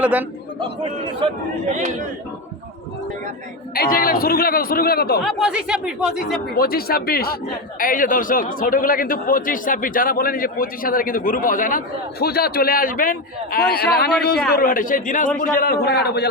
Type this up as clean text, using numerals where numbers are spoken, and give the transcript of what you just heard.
দেন। এই যে এগুলো ছোটগুলা কত? ছোটগুলা কত? 25 26, 25 26। 25 26। এই যে দর্শক, ছোটগুলা কিন্তু 25 26। যারা বলেন যে 25,000 কিন্তু গরু পাওয়া যায় না, সোজা চলে আসবেন রানীগঞ্জ গরুহাটে, সেই দিনাজপুর জেলার ঘোড়াঘাট উপজেলা।